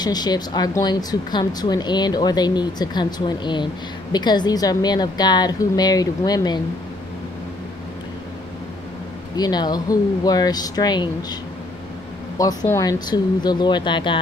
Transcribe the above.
Relationships are going to come to an end, or they need to come to an end, because these are men of God who married women, you know, who were strange or foreign to the Lord thy God.